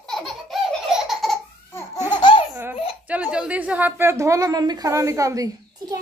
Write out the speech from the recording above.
चलो जल्दी से हाथ पैर धो लो, मम्मी खाना निकाल दी। ठीक है।